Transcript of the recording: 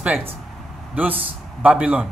Respect those Babylon.